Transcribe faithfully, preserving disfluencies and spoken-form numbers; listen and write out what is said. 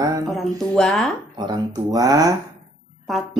Orang tua, orang tua, partner.